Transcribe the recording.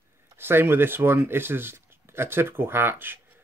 Same with this one. This is a typical hatch.